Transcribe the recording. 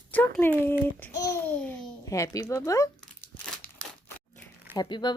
Chocolate. Happy বাবা, happy বাবা।